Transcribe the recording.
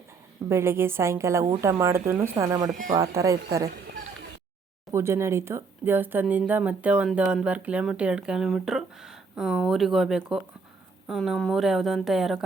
ಬೆಳಗ್ಗೆ ಸಾಯಂಕಾಲ ಊಟ ಮಾಡಿದ್ರೂ ಸ್ನಾನ ಮಾಡಬೇಕು, ಆ ಥರ ಇರ್ತಾರೆ. ಪೂಜೆ ನಡೀತು. ದೇವಸ್ಥಾನದಿಂದ ಮತ್ತೆ 1.5 ಕಿಲೋಮೀಟ್ರ್, 2 ಕಿಲೋಮೀಟ್ರು ಊರಿಗೆ ಹೋಗ್ಬೇಕು. ನಮ್ಮೂರು ಯಾವುದು ಅಂತ ಯಾರೋ.